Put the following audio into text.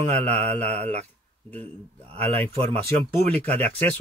A la información pública de acceso.